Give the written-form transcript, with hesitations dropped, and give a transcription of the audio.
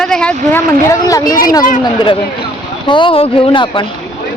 आता ह्या जुन्या मंदिरातून लागली होती, नवीन मंदिरातून. हो, घेऊ ना आपण.